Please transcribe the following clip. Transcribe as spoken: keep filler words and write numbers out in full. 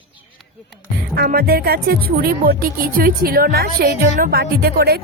আমাদের কাছে ছুরি বটি কিছুই ছিল না, সেই জন্য বাটিতে করে।